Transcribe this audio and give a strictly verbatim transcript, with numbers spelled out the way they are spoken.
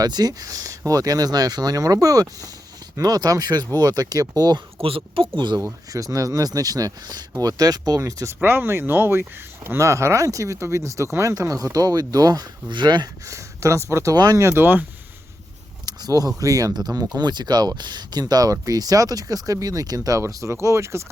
От, я не знаю, що на ньому робили. Але там щось було таке по кузову, по кузову, щось не- незначне. От, теж повністю справний, новий, на гарантії, відповідно, з документами, готовий до вже транспортування до свого клієнта. Тому, кому цікаво, Кентавр п'ятдесят з кабіни, Кентавр сорок з.